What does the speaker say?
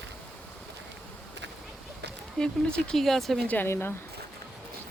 এগুলো যে কি গাছ আমি জানি না।